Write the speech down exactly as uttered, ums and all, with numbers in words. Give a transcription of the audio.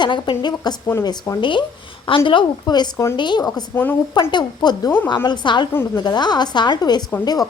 శనగపిండి ఒక స్పూన్ వేసుకోండి. అందులో ఉప్పు వేసుకోండి ఒక స్పూను. ఉప్పు అంటే ఉప్పు వద్దు, మామూలుగా సాల్ట్ ఉంటుంది కదా, ఆ సాల్ట్ వేసుకోండి.